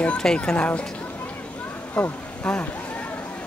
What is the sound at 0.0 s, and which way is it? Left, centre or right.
Speech, centre.